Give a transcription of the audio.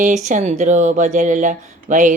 ചന്ദ്രോപജല.